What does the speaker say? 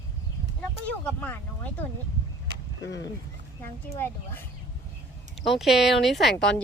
แล้วก็อยู่กับหมาน้อยตัวนี้ อืม นางชื่อว่าดัว โอเค ตรงนี้แสงตอน